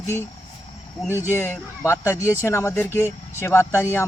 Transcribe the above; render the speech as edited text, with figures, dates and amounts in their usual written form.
উনি যে বার্তা দিয়েছেন আমাদেরকে, সে বার্তা নিয়ে।